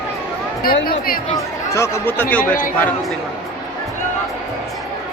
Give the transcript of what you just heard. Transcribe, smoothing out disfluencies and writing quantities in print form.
જો કબૂતર કેવું બેઠું ભારત મંદિરમાં.